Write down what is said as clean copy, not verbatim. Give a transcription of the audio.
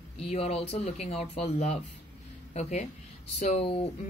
You are also looking out for love. Okay, so